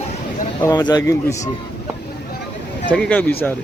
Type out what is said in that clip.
હવે અમે જાગીને પૂછીએ. જાગી, કયો બીચ સારું?